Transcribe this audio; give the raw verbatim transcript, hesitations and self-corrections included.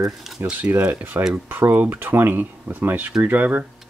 You'll see that if I probe twenty with my screwdriver,